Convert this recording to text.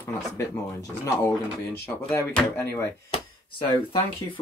And that's a bit more in. It's not all going to be in shot, but there we go. Anyway, so thank you for